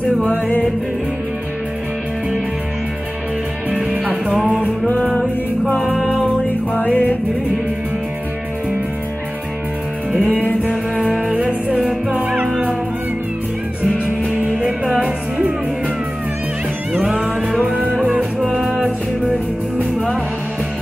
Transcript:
Se voyait plus. À tant vouloir y croire, on n'y croyait plus. Et ne me laisse pas si tu n'es pas sûr. Loin de loin de toi, tu me dis tout bas.